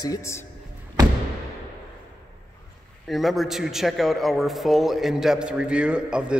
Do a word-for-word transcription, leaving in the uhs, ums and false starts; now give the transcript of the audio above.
Seats. Remember to check out our full in-depth review of this.